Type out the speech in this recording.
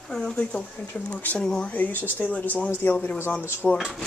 I don't think the lantern works anymore. It used to stay lit as long as the elevator was on this floor.